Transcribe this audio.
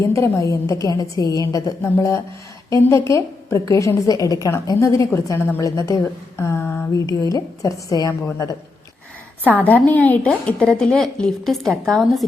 അടിയന്തരമായി എന്തൊക്കെയാണ് ചെയ്യേണ്ടത്, നമ്മൾ എന്തൊക്കെ പ്രിക്കോഷൻസ് എടുക്കണം എന്നതിനെക്കുറിച്ചാണ് നമ്മൾ ഇന്നത്തെ വീഡിയോയിൽ ചർച്ച ചെയ്യാൻ പോകുന്നത്. സാധാരണയായിട്ട് ഇത്തരത്തിൽ ലിഫ്റ്റ് സ്റ്റക്കാവുന്ന